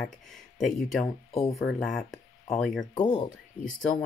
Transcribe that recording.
That you don't overlap all your gold. You still want